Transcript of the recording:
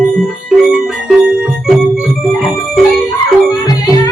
ஐயோ.